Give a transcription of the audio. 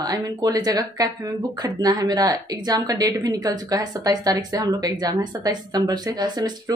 College जगह cafe में book खरीदना है। मेरा एग्जाम का डेट भी निकल चुका है, 27 तारीख से हम लोग का एग्जाम है, 27 सितंबर से। सेमेस्टर।